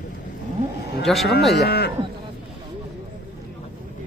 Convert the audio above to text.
Жашы кандай, я?